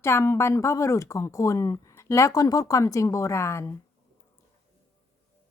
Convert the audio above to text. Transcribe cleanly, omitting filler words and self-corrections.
จำบรรพบุรุษของคุณ และค้นพบความจริงโบราณ